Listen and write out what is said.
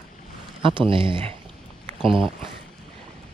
あとね、この。